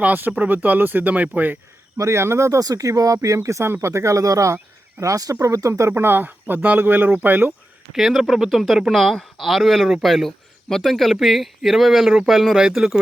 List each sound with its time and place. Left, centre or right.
0.0 s speech: right
2.0 s speech: right
2.6 s speech: right
5.9 s speech: right
7.9 s speech: centre